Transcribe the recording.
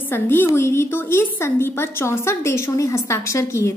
संधि हुई थी, तो इस संधि पर 64 देशों ने हस्ताक्षर किए।